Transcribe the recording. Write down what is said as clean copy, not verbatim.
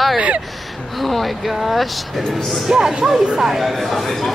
Oh my gosh. Yeah, Chellysides.